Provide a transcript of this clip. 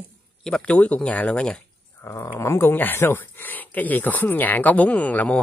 Với bắp chuối cũng nhà luôn cả nhà. Mắm cũng nhà luôn. Cái gì cũng nhà có bún là mua.